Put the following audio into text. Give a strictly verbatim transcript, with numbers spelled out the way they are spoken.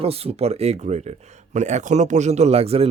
Super A গ্রেডের, মানে এখনও পর্যন্ত লাক্সারি।